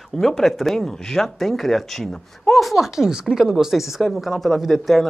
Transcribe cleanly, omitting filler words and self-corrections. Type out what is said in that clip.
O meu pré-treino já tem creatina. Ô, Floquinhos, clica no gostei, se inscreve no canal pela vida eterna.